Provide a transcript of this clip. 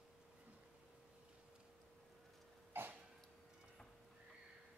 (no speech)